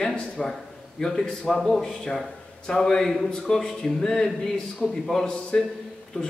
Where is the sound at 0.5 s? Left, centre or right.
Centre.